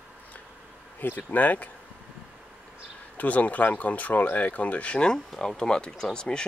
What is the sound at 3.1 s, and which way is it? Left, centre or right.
Speech, left.